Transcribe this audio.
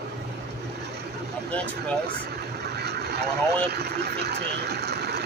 My bench press, I went all the way up to 315.